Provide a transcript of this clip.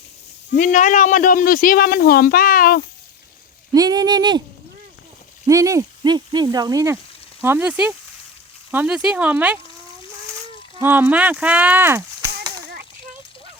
มินน้อยลองมาดมดูซิว่ามันหอมเปล่า นี่นี่นี่นี่ นี่นี่นี่นี่ดอกนี้เนี่ยหอมดูสิ หอมดูสิหอมไหม หอมมากค่ะ